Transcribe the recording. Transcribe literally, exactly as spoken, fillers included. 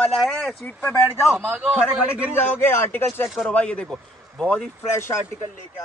वाला है, सीट पे बैठ जाओ, खड़े धमाका ऑफर है खड़े गिर डूड। जाओगे। आर्टिकल चेक करो भाई, ये देखो बहुत ही फ्रेश आर्टिकल लेके।